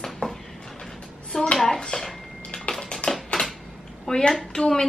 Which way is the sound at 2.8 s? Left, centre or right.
Centre.